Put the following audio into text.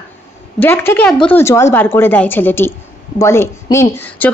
Bag থেকে এক বোতল জল বার করে দেয় ছেলেটি। বলে, নিন। চোখ।